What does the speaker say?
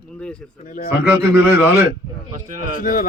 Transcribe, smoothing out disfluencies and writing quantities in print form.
సంక్రాంతి నెల రాలే.